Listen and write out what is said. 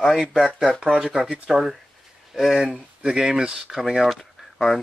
I backed that project on Kickstarter, and the game is coming out on